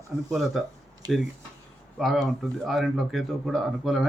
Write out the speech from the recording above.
అనుకూలత వీరికి బాగా ఉంటుంది. ఆరింట్లో కేతువు కూడా అనుకూలమే.